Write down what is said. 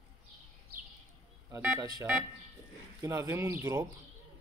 Adică așa, când avem un drop.